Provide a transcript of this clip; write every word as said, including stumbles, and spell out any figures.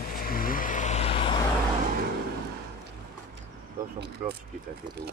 To są klocki takie do.